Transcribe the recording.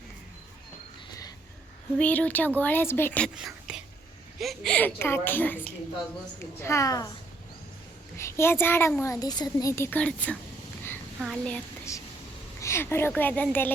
वीरूच्या गोळ्याच भेटत नव्हत्या काकी. 3 तास बसली. हा, या झाडामुळं दिसत नाही तिकडचं. आले तसे ऋग्वेदन त्याला.